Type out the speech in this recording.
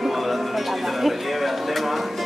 Dándole un poquito de relieve al tema.